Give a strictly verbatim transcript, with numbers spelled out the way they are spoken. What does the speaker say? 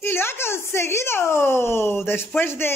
¡Y lo ha conseguido! Después de